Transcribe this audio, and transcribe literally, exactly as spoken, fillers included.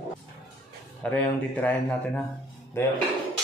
Are ang titirahin natin ha. Dayo.